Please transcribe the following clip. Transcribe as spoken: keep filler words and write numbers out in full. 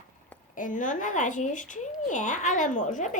No na razie jeszcze nie, ale może być.